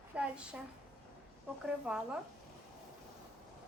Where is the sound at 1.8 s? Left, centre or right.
Centre.